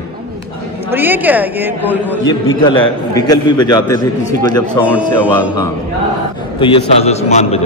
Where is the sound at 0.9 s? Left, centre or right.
Centre.